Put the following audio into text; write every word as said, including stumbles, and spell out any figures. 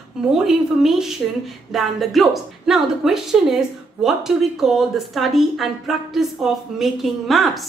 more information than the globes. Now the question is, what do we call the study and practice of making maps?